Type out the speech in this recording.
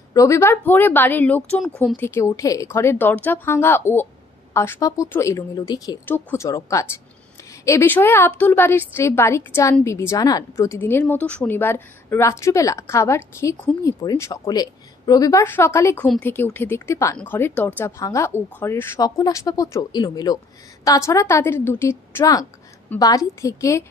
রবিবার ভোরে বাড়ির লোকজন ঘুম থেকে উঠে ঘরের দরজা ভাঙা ও আসবাবপত্র এলোমেলো দেখে চক্ষু চড়ক কাজ। এ বিষয়ে আব্দুল বাড়ির স্ত্রী বারিক জান বিবি জানান, প্রতিদিনের মতো শনিবার রাত্রিবেলা খাবার খেয়ে ঘুমিয়ে পড়েন সকলে। রবিবার সকালে ঘুম থেকে উঠে দেখতে পান ঘরের দরজা ভাঙা ও ঘরের সকল আসবাবপত্র এলোমেলো। তাছাড়া তাদের দুটি ট্রাঙ্ক বাড়ি থেকে।